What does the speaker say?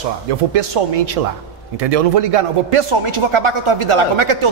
Só, eu vou pessoalmente lá, entendeu? Eu não vou ligar não, eu vou pessoalmente, vou acabar com a tua vida lá. Como é que é teu